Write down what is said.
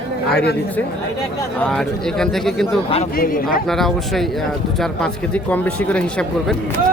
Idea দিচ্ছে। আর এখান থেকে কিন্তু আপনারা অবশ্যই 2-4-5 কেজি কম বেশি করে হিসাব করবেন।